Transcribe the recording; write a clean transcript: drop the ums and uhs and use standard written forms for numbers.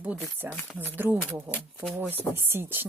Відбудеться з 2 по 8 січня.